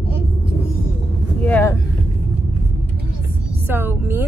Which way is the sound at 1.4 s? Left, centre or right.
Centre.